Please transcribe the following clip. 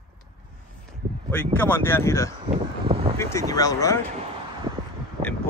Or you can come on down here to 15 Yaralla Road in